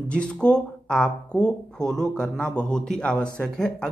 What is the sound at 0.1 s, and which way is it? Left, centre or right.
Speech, centre.